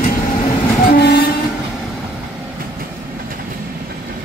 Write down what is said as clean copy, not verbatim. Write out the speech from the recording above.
(no speech)